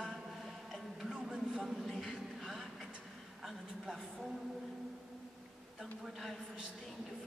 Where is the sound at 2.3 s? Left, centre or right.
Centre.